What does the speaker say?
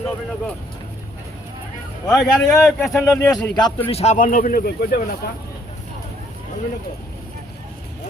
নবীনগর। ওই গাড়ি, ওই প্যাসেঞ্জার নিয়ে আসি, গাবতলি, সাভার, নবীনগর। কই যাবেন আপা? নবীনগর।